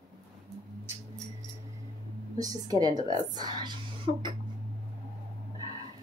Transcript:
Let's just get into this.